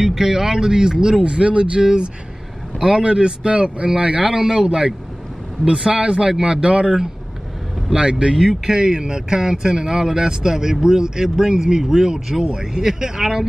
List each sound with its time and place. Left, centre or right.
0.0 s speech: centre
1.2 s speech: right
2.8 s speech: right
4.2 s a man's voice: right
8.6 s a man's voice: right